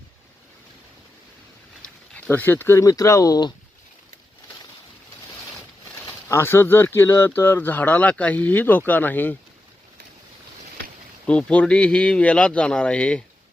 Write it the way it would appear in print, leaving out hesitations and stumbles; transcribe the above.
तर शेतकरी मित्रांनो, असं जर केलं तर झाडाला काहीही धोका नाही. 2,4-D ही वेलात जाणार आहे.